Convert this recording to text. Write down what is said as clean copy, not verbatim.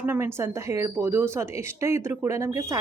Ornaments ಅಂತ ಹೇಳ್ಬೋದು. So ಅದು ಎಷ್ಟೇ ಇದ್ದರೂ ಕೂಡ ನಮಗೆ.